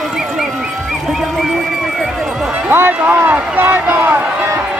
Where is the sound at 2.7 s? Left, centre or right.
Right.